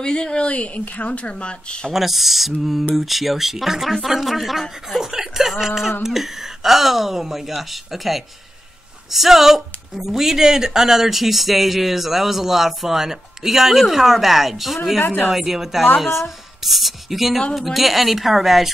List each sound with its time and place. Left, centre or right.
0.0 s speech: left
0.5 s speech: left
1.9 s speech: centre
5.0 s chuckle: centre
5.5 s speech: centre
15.0 s speech: left
15.3 s speech: centre